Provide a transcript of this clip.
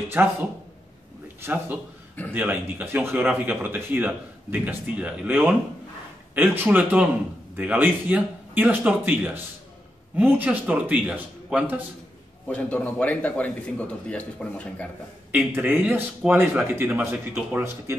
Lechazo de la indicación geográfica protegida de Castilla y León, el chuletón de Galicia y las tortillas. Muchas tortillas. ¿Cuántas? Pues en torno a 40, 45 tortillas que exponemos en carta. Entre ellas, ¿cuál es la que tiene más éxito o las que tiene?